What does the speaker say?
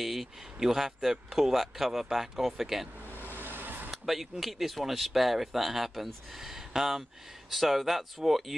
you'll have to pull that cover back off again. But you can keep this one as spare if that happens. So that's what you